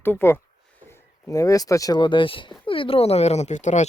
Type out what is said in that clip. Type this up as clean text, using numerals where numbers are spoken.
Тупо не вистачило десь, ну, відро, мабуть, півтора.